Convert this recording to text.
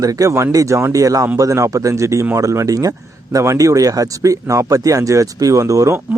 இருக்கு. வண்டி ஜாண்டியெல்லாம் 5045D model வண்டிங்க. இந்த வண்டியுடைய HP 45 HP வந்து வரும்.